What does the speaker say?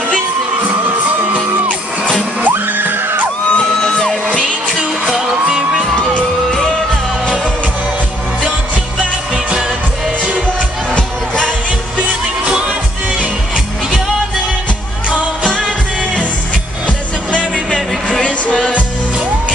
Feeling one thing. Led me to a miracle. Don't you buy me nothing. I am feeling one thing. Your name on my lips. That's a very Merry Christmas.